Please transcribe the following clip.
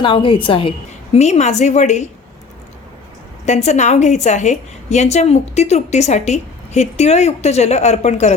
नाव घ्यायचं आहे. मी माझे वडील, त्यांचं नाव घ्यायचं आहे. यांच्या मुक्तितृप्तीसाठी हे तिळयुक्त जल अर्पण करत.